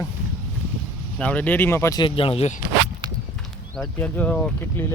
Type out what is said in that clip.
ને આપણે ડેરીમાં પાછું એક જણો જોઈએ. અત્યારે જો કેટલી.